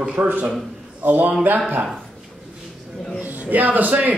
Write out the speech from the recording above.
Person along that path? Yeah, the same.